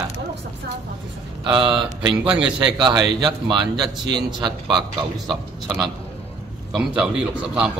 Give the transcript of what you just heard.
嗰63伙折實平均嘅尺價係11,797蚊，咁就呢63伙。